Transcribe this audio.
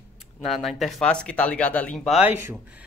Na interface que está ligada ali embaixo.